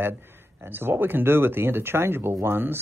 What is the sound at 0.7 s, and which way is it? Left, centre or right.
Speech, right.